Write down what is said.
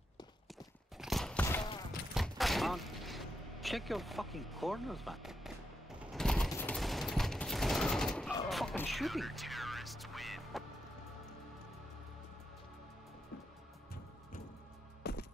Man, check your fucking corners, man. Fucking shooting.